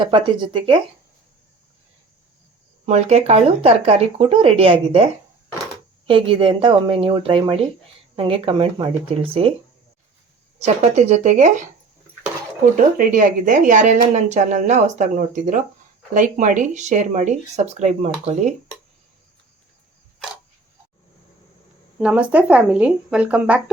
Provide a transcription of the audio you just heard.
ಚಪಾತಿ ಜೊತೆಗೆ ಮೊಳಕೆ ಕಾಳು ತರಕಾರಿ ಕೂಟು ರೆಡಿಯಾಗಿದೆ. ಹೇಗಿದೆ ಅಂತ ಒಮ್ಮೆ ನೀವು ಟ್ರೈ ಮಾಡಿ ನನಗೆ ಕಮೆಂಟ್ ಮಾಡಿ ತಿಳಿಸಿ. ಚಪಾತಿ ಜೊತೆಗೆ ಕೂಟು ರೆಡಿಯಾಗಿದೆ. ಯಾರೆಲ್ಲ ನನ್ನ ಚಾನಲ್ನ ಹೊಸ್ದಾಗಿ ನೋಡ್ತಿದ್ರು ಲೈಕ್ ಮಾಡಿ, ಶೇರ್ ಮಾಡಿ, ಸಬ್ಸ್ಕ್ರೈಬ್ ಮಾಡ್ಕೊಳ್ಳಿ. ನಮಸ್ತೆ family, welcome back to.